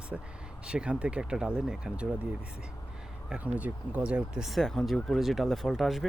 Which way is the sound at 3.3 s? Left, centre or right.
Centre.